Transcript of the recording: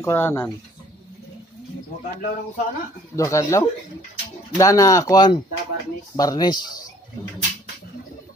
Kuranan. Duha ka adlaw nang usana. Duha ka adlaw. Dana kuan. Barnis. Barnis.